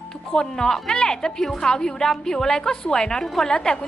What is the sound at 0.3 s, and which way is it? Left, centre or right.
Speech, centre.